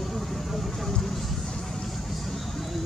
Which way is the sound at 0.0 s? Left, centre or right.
Centre.